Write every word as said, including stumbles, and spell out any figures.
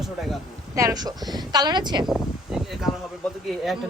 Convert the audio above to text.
টাকা আপু। তেরোশো। কালার আছে? কালার হবে বলতে কি একটা।